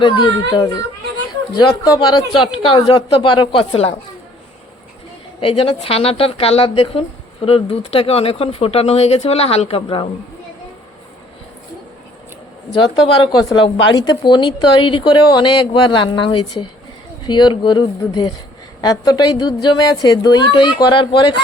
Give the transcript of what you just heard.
দিয়ে দিতে হবে। যত পারো চটকাও, যত পারো কচলাও। এই জন্য ছানাটার কালার দেখুন, পুরো দুধটাকে অনেকক্ষণ ফোটানো হয়ে গেছে বলে হালকা ব্রাউন। যত পারো কচলাও। বাড়িতে পনির তৈরি করেও অনেকবার রান্না হয়েছে পিওর গরুর দুধের। এতটাই দুধ জমে আছে, দই টই করার পরে।